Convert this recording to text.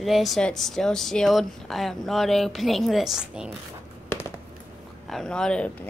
So it's still sealed. I am not opening this thing. I'm not opening.